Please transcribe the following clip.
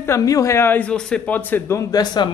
Mil reais você pode ser dono dessa